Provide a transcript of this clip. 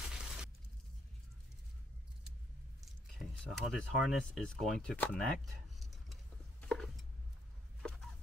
Okay, so how this harness is going to connect.